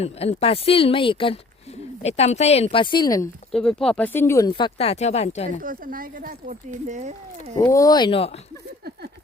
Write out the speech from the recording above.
อันปลาซิลมาอีกกัน ไปตำใส่อันปลาซิลนั่นจะไปพ่อปลาซิลยุ่นฟักตาแถวบ้านจอยน่ะ ตัวสไนก็ได้โปรตีนเด้ โอ้ยเนาะ